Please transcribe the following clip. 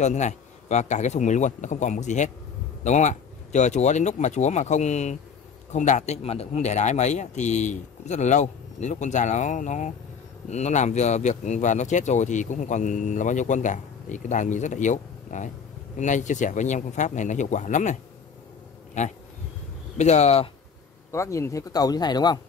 Trơn thế này và cả cái thùng mình luôn, nó không còn một gì hết, đúng không ạ? Chờ chúa đến lúc mà chúa mà không đạt ấy, mà không để đái mấy thì cũng rất là lâu. Đến lúc con già nó làm việc và nó chết rồi thì cũng không còn là bao nhiêu quân cả, thì cái đàn mình rất là yếu. Đấy. Hôm nay chia sẻ với anh em phương pháp này nó hiệu quả lắm này. Đây. Bây giờ các bác nhìn thấy cái cầu như thế này đúng không?